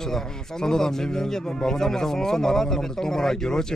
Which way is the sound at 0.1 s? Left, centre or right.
Centre.